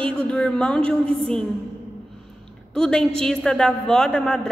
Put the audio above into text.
Do irmão de um vizinho, do dentista da avó da madrasta.